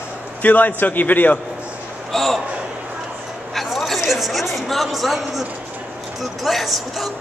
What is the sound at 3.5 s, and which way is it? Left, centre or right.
A woman's voice, centre.